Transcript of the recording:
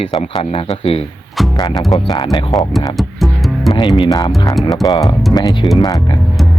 ที่สำคัญนะก็คือการทำความสะอาดในคอกนะครับ ไม่ให้มีน้ำขังแล้วก็ไม่ให้ชื้นมากนะ